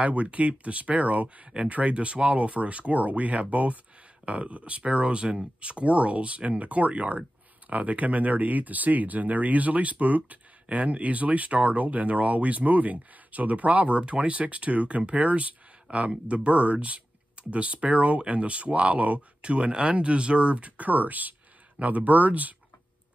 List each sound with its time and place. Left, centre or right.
0.0 s speech: right; by 5.5 s centre
5.6 s speech: right